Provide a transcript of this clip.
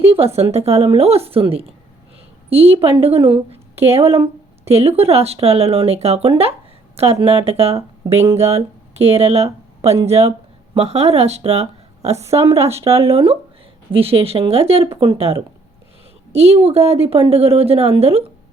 ఇది వసంతకాలంలో వస్తుంది. ఈ పండుగను కేవలం తెలుగు రాష్ట్రాలలోనే కాకుండా కర్ణాటక, బెంగాల్, కేరళ, పంజాబ్, మహారాష్ట్ర, అస్సాం రాష్ట్రాల్లోనూ విశేషంగా జరుపుకుంటారు. ఈ ఉగాది పండుగ రోజున అందరూ.